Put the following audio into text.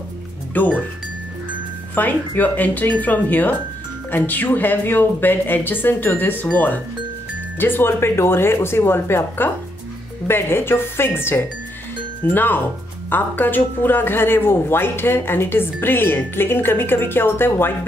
Door. Fine, you are entering from here and you have your bed adjacent to this wall. जिस wall पे door है उसी wall पे आपका bed है जो फिक्स्ड है। नाउ आपका जो पूरा घर है वो वाइट है and it is brilliant. लेकिन कभी कभी क्या होता है, वाइट।